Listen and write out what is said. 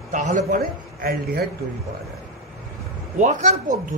তাহলে পরে অ্যালডিহাইড তৈরি করা যায়। ওয়াকার পদ্ধতি।